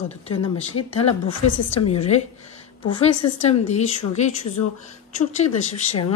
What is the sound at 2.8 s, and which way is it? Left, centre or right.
Speech, left.